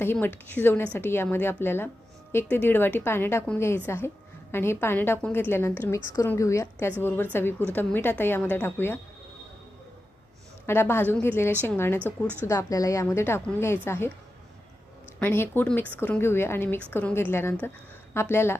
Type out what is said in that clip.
ही मटकी शिजवण्यासाठी यामध्ये आपल्याला 1 ते 1.5 वाटी पाणी टाकून घ्यायचं आहे आणि हे पाणी टाकून घेतल्यानंतर मिक्स करून घेऊया. त्याचबरोबर चवीपुरतं मीठ आता यामध्ये टाकूया. आता भाजून घेतलेल्या शेंगदाण्याचं कूटसुद्धा आपल्याला यामध्ये टाकून घ्यायचं आहे आणि हे कूट मिक्स करून घेऊया. आणि मिक्स करून घेतल्यानंतर आपल्याला